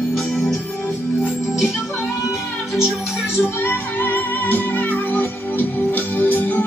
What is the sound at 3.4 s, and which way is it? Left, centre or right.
Music, left.